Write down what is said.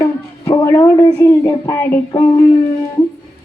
புகழோடு சிந்து படிக்கும்.